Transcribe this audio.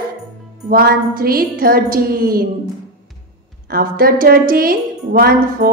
1 3 13. After 13, 1 4.